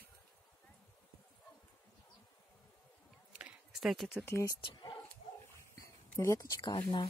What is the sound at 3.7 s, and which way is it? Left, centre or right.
Speech, centre.